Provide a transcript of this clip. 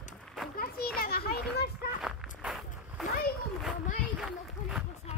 おかしいなが入りました。迷子も迷子の子猫さん。